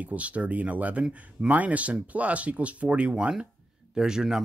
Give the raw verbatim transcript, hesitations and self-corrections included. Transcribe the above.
Equals thirty and eleven. Minus and plus equals forty-one. There's your number.